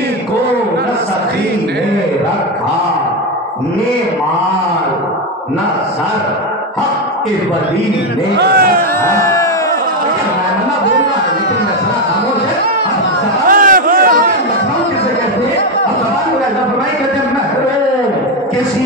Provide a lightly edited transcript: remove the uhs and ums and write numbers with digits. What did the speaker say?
को न सखी ने रखा, ने माल न सर हक के वली ने रखा। मैं बोल रहा है लेकिन मैं जरा खामोश है। अब ज़बान लखनऊ किसे कहते हैं? अब ज़बान मुलाहिज़ा फरमाई, कहते हैं महरूम किसी।